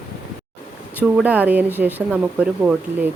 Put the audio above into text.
ചൂടാറിയതിന് ശേഷം നമുക്കൊരു ബോട്ടിലേക്ക്.